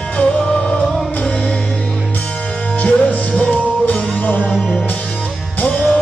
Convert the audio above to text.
Hold me just for a moment.